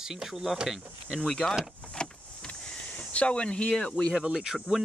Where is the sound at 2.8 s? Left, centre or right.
Left.